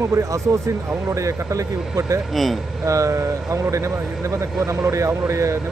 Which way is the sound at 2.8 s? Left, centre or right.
Right.